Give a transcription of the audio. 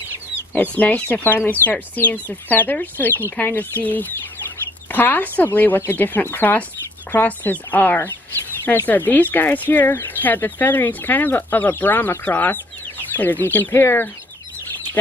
It's nice to finally start seeing some feathers so we can kind of see possibly what the different crosses are. Like I said, these guys here have the featherings kind of a Brahma cross, because if you compare